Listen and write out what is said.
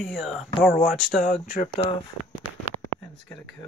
The power watchdog tripped off, and it's got a code.